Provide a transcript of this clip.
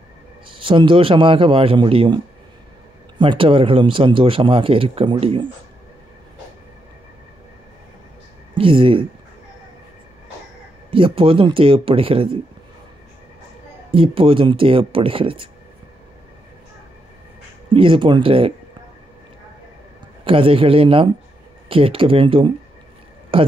சந்தோஷமாக வாழ முடியும், மற்றவர்களும் சந்தோஷமாக இருக்க முடியும். இது எப்போதும் தேவைப்படுகிறது, இப்போதும் தேவைப்படுகிறது. இது போன்ற கதைகளை நாம் கேட்க வேண்டும்.